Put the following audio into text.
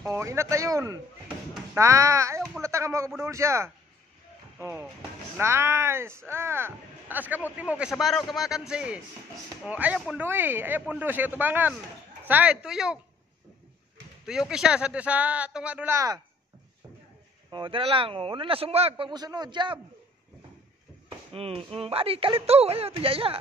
Oh, inat ayon. Na, ayaw kulata nga mga kabudol siya. Oh, nice. Ah, taas kamot nimo kay sa baro ka makansi. Oh, ayaw pundo eh. Ayaw pundo siya tubangan. Side, tuyok. Tuyok siya sa tunga dula. Oh, dira lang. Oh, una na sumbag pag musunod jab. Body kalito ayo to yaya.